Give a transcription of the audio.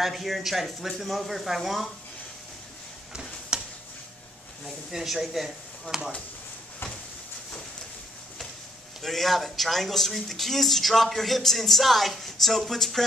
Grab here and try to flip him over if I want. And I can finish right there, armbar. There you have it, triangle sweep. The key is to drop your hips inside so it puts pressure.